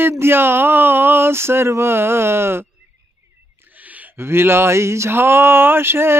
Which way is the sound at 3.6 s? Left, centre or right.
Right.